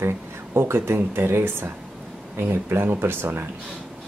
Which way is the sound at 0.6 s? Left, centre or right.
Right.